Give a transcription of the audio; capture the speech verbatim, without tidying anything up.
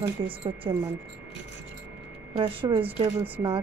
తీసుకొచ్చేయమని. Fresh vegetables not.